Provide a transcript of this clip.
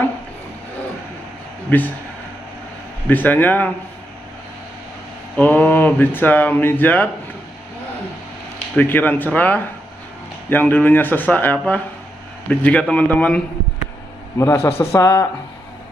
Bisanya, oh, bisa mijat, pikiran cerah, yang dulunya sesak, apa? Jika teman-teman merasa sesak.